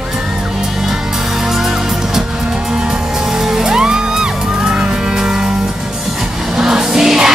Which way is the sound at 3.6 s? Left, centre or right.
Centre.